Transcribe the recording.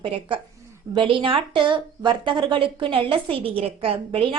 இருக்கு. வெளிநாட்டு வர்த்தகர்களுக்கு நல்ல செய்தி இருக்கு. வெளிநாட்டு